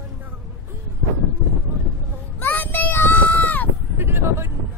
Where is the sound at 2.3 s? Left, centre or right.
Left.